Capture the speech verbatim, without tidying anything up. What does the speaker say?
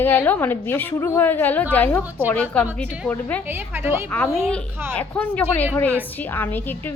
গেল, মানে বিয়ে শুরু হয়ে গেল। যাই হোক, পরে কমপ্লিট করবে। তো আমি এখন যখন এ ঘরে এসেছি, আমি কি একটু।